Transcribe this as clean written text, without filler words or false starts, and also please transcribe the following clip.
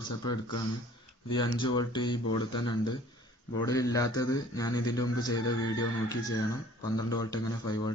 Supply എടുക്കുകയാണ്. ഇത് ഈ 5 വോൾട്ട് ഈ ബോർഡിൽ തന്നെ ഉണ്ട്. ബോർഡിൽ ഇല്ലാത്തത് ഞാൻ ഇതിന്റെ മുമ്പ് ചെയ്ത വീഡിയോ നോക്കി ചെയ്യണം. 12 വോൾട്ട് എങ്ങനെ 5 വോൾട്ട്.